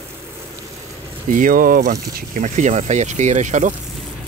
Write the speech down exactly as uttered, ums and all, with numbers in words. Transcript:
Jó van, kicsike, meg figyelj, a fejecskére is adok.